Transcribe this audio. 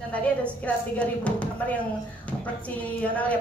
Dan tadi ada sekitar 3.000 kamar yang operasional ya.